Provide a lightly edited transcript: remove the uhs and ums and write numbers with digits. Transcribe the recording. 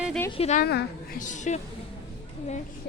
Değil Rana. Şu. Neyse.